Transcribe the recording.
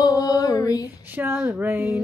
Shall reign.